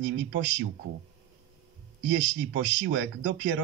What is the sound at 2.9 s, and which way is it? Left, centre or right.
Speech, right.